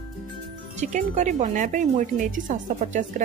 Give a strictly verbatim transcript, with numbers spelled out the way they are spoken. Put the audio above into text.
Chicken କରି ବନାଇବା ପାଇଁ ମୁଁ ଏଠି ନେଇଛି ସାତଶହ ପଚାଶ ଗ୍ରାମ।